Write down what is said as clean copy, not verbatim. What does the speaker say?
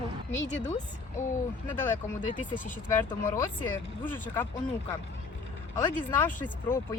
Мій дідусь у недалекому 2004 році дуже чекав онука. Але, дізнавшись про